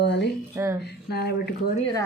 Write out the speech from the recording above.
నానబెట్టుకొని.